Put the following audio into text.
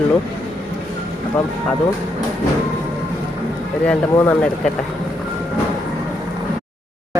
ഉള്ളൂ. അപ്പം അതും ഒരു 2-3 എണ്ണം എടുക്കട്ടെ.